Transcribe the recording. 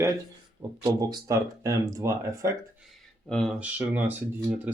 Ottobock Start M2 Effect. Ширина сидіння.